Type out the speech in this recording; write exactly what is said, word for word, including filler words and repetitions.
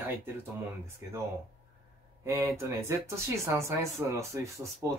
入ってると思うんですけど、えっとね、ゼットシーさんじゅうさんエスのスイフトスポー